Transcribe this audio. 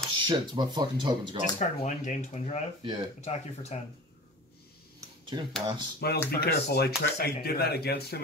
Shit, my fucking token's gone. Discard 1, gain twin drive. Yeah. Attack you for 10. Cheers, pass. Miles, be careful. I did that against him.